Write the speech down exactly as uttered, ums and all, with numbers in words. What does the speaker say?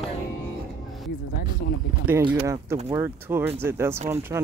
Jesus, I just want to become. Then you have to work towards it. That's what I'm trying.